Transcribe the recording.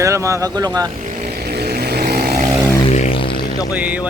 Hello mga kagulong ha. Dito ko iiwan.